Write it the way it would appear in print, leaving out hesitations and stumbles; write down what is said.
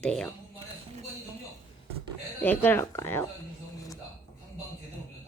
돼요. 왜 그럴까요?